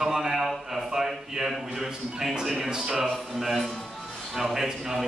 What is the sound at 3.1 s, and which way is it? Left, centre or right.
A man's voice, centre.